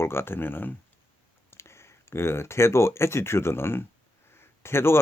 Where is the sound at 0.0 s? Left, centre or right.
Left.